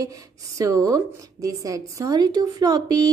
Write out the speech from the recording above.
So they said sorry to Floppy.